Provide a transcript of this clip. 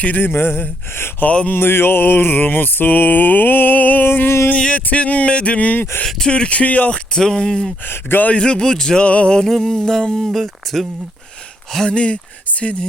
Fikrime anlıyor musun? Yetinmedim, türkü yaktım, gayrı bu canımdan bıktım. Hani senin.